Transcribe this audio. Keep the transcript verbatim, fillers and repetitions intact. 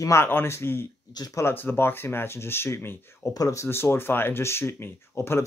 He might honestly just pull up to the boxing match and just shoot me, or pull up to the sword fight and just shoot me, or pull up.